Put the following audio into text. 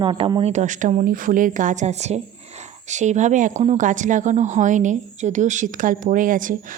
9টা মণি 10টা মণি ফুলের গাছ আছে। সেইভাবে এখনও গাছ লাগানো হয়নি, যদিও শীতকাল পড়ে গেছে।